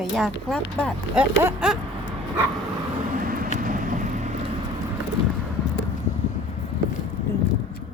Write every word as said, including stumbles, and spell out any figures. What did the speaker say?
อยากกลับบ้านเอ๊ะเอ๊ะเอ๊ะ